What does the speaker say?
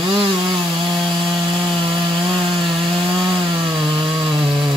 (no speech)